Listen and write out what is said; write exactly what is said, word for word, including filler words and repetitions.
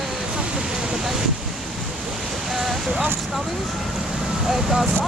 Afstanning. Uh, afstamming. Uh,